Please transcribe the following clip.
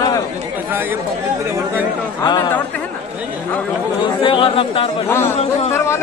ये पब्लिक हाँ, दौड़ते हैं ना, उससे और रफ्तार बढ़ी।